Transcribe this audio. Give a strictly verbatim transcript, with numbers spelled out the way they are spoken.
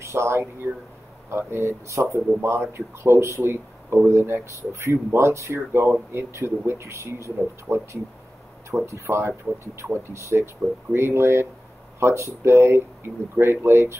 Side here, uh, and something we'll monitor closely over the next few months here going into the winter season of twenty twenty-five, twenty twenty-six. But Greenland, Hudson Bay, even the Great Lakes.